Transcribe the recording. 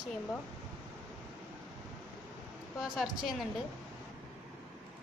ചെയ്യുമ്പോൾ ഇപ്പോൾ സെർച്ച് ചെയ്യുന്നുണ്ട്.